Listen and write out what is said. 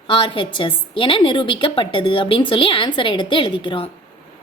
RHS என நிரூபிக்கப்பட்டது அப்படின்னு சொல்லி ஆன்சரை எடுத்து எழுதிக்கிறோம்.